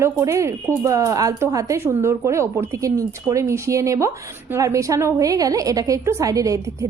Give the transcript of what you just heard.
করে খুব আলতো হাতে সুন্দর করে ওপর থেকে নিচ করে মিশিয়ে নেব। আর মেশানো হয়ে গেলে এটাকে একটু সাইডে রেখে।